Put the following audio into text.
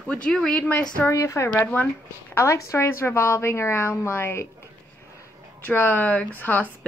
Would you read my story if I read one? I like stories revolving around like drugs, hospitals.